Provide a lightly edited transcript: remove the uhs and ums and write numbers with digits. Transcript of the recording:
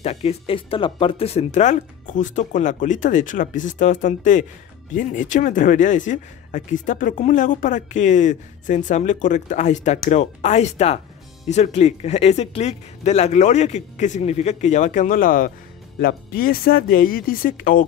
Que es esta la parte central, justo con la colita. De hecho, la pieza está bastante bien hecha, me atrevería a decir. Aquí está, pero ¿cómo le hago para que se ensamble correcto? Ahí está, creo. Ahí está. Hizo el clic. Ese clic de la gloria que significa que ya va quedando la pieza. De ahí dice...